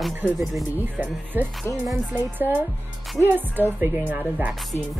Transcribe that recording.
On COVID relief, and 15 months later, we are still figuring out a vaccine.